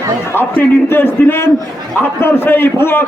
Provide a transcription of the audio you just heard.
আপনি নির্দেশ দিলেন আপনার সেই ভুয়া।